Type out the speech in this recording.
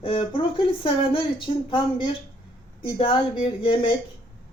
Brokoli sevenler için tam bir ideal bir yemek.